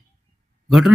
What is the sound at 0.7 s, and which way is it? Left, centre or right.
Speech, centre.